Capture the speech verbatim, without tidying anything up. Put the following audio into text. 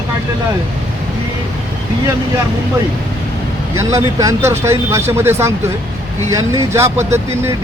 काढलेलं आहे की D M E R Mumbai यांना मी पॅन्थर स्टाईल भाषेमध्ये सांगतोय की यांनी ज्या पद्धतीने.